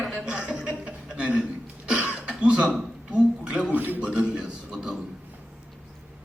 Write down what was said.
नाही नाही नाही, तू सांग, तू कुठल्या गोष्टी बदलल्यास स्वतःहून?